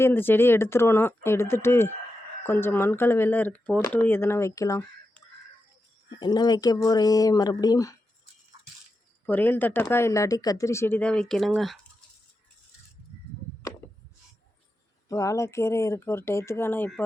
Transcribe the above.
இந்த செடியை எடுத்துருவணும். எடுத்துட்டு கொஞ்சம் மண் கலவையெல்லாம் இருக்கு போட்டு எதனா வைக்கலாம். என்ன வைக்க போகிறேன்? மறுபடியும் பொரியல் தட்டக்காய் இல்லாட்டி கத்திரி செடி தான் வைக்கணுங்க. வாழைக்கீரை இருக்க ஒரு டயத்துக்கு, ஆனால் இப்போ.